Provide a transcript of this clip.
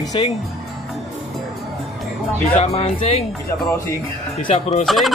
Sing bisa mancing, bisa browsing, bisa browsing.